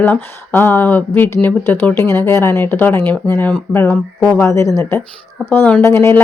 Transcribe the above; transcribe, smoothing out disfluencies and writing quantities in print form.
വെള്ളം വീട്ടിന്റെ മുറ്റത്തോട്ട് ഇങ്ങനെ കയറാനായിട്ട് തുടങ്ങി, ഇങ്ങനെ വെള്ളം പോവാതിരുന്നിട്ട്. അപ്പോൾ അതുകൊണ്ട് അങ്ങനെ.